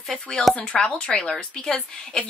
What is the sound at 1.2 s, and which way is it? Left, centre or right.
Speech, centre.